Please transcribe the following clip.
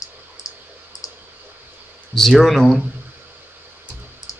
0 known.